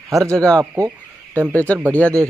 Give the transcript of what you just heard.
हर जगह आपको टेम्परेचर बढ़िया देखने।